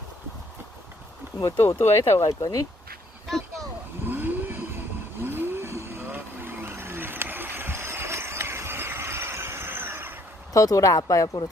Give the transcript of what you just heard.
뭐 또 오토바이 타고 갈 거니? 더 돌아, 아빠 옆으로.